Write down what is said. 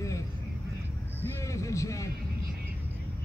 Beautiful shot.